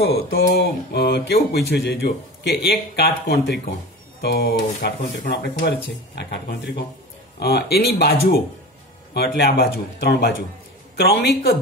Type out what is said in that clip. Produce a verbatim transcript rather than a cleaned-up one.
તો કેવું પૂછ્યું છે જો કે એક કાટકોણ ત્રિકોણ, તો કાટકોણ ત્રિકોણ આપણે ખબર જ છે, આ કાટકોણ ત્રિકોણ, એની બાજુઓ એટલે આ બાજુ ત્રણ બાજુ ક્રમિક.